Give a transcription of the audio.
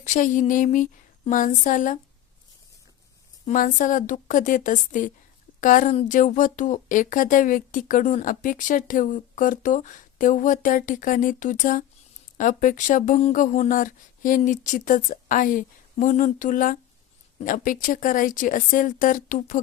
ही नेहमी माणसाला दुःख देत असते, कारण जेव्हा तू एखाद्या व्यक्तीकडून अपेक्षा करतो तेव्हा त्या ठिकाणी तुझा अपेक्षा भंग होणार हे निश्चितच आहे. म्हणून तुला अपेक्षा करायची असेल तर तू फक्त.